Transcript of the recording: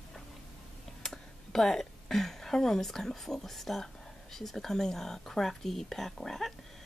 But her room is kind of full of stuff. She's becoming a crafty pack rat.